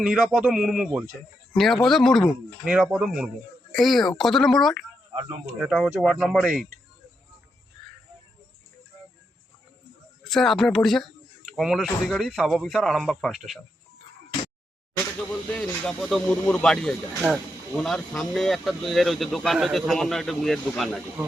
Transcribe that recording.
নিরাপদ মুর্মু বলছে। নিরাপদ মুর্মু। নিরাপদ মুর্মু। এই কত নম্বর ওয়ার্ড? এটা হচ্ছে ward number 8। Sir, আপনার পরিচয়? Kamlesh Adhikari, sub officer, Arambagh fire station. ঘটেছে বলতে নিরাপদ মুর্মুর বাড়ি এটা। হ্যাঁ। ওনার সামনে একটা ইয়ে রয়েছে, দোকান রয়েছে, সামান্য একটা মেয়ের দোকান আছে।